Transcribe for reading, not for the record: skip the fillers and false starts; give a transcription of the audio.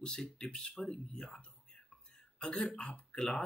उसे टिप्स पर याद हो गया। अगर आप क्लास।